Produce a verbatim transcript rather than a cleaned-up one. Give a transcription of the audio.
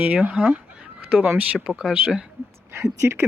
Га? Хто вам ще покаже? Тільки.